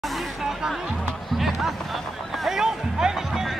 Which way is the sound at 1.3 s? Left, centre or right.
Centre.